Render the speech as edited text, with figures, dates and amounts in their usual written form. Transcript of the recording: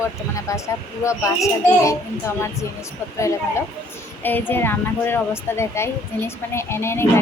বর্তমানে বাসা, পুরো বাসা জুড়ে কিন্তু আমার জিনিসপত্র এলোমেলো। এই যে রান্নাঘরের অবস্থা দেখাই, জিনিস মানে এনে এনে।